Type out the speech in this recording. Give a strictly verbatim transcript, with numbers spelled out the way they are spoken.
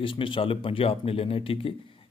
इसमें सालिब पंजा आपने लेना है, ठीक है।